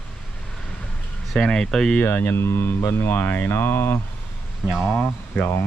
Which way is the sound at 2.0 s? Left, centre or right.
Left.